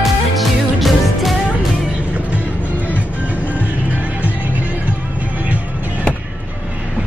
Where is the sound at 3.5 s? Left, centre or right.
Right.